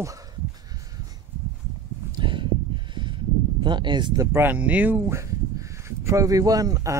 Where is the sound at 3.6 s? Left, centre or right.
Centre.